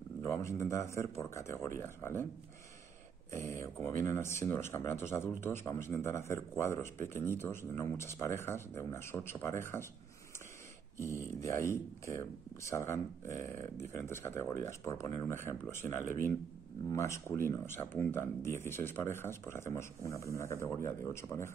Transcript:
Lo vamos a intentar hacer por categorías, ¿vale? Como vienen siendo los campeonatos de adultos, vamos a intentar hacer cuadros pequeñitos, de no muchas parejas, de unas 8 parejas, y de ahí que salgan diferentes categorías. Por poner un ejemplo, si en alevín masculino se apuntan 16 parejas, pues hacemos una primera categoría de 8 parejas.